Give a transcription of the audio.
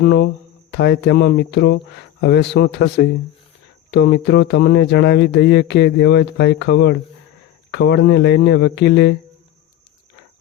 થાય તેમાં મિત્રો, હવે શું થશે? તો મિત્રો, તમને જણાવી દઈએ કે દેવાયતભાઈ ખવડને લઈને વકીલે.